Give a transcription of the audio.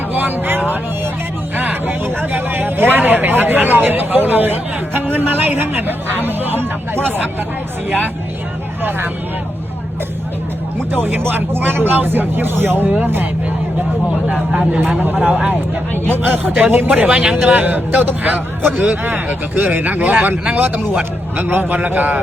ก่อน เพราะว่าเนี่ยไปทำงานเต็มกระเป๋าเลย ทั้งเงินมาไล่ทั้งนั้นน้ำหอมโทรศัพท์กันเสีย มุเจ้าเห็นบ่อันกูมาน้ำเราเสือเขียวเขียว ตามอย่างนั้นเราไอ้ มึงเออเข้าใจผมบ่ได้ว่าหยังแต่ว่าเจ้าต้องหาคน ก็คือให้นั่งรอก่อน นั่งรอตำรวจ นั่งรอก่อนแล้วก็